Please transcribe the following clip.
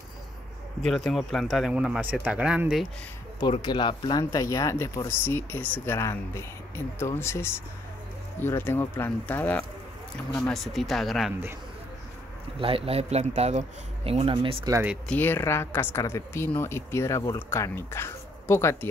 Yo la tengo plantada en una maceta grande porque la planta ya de por sí es grande. Entonces yo la tengo plantada en una macetita grande. La he plantado en una mezcla de tierra, cáscara de pino y piedra volcánica. Poca tierra.